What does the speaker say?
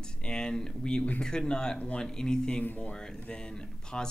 And we could not want anything more than positive.